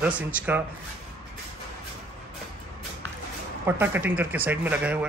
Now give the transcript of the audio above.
10 inch का पट्टा cutting करके साइड में लगाया हुआ है।